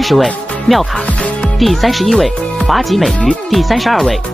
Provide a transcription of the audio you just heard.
30位妙卡，第31位华吉美鱼，第32位。